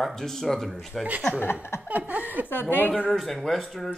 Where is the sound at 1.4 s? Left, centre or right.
Left.